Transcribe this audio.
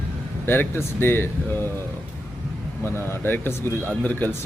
Directors day, మన directors గురించి అందరు కలిసి.